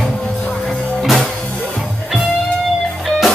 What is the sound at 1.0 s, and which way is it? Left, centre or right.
Music, centre.